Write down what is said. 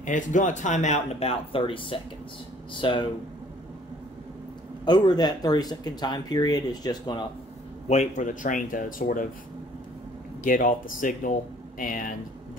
And it's going to time out in about 30 seconds. So over that 30-second time period, it's just going to wait for the train to sort of get off the signal, and